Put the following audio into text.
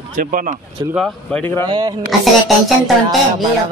చెప్పన్నా చిలుక బయటికి రా. అసలే టెన్షన్ తో ఉంటే.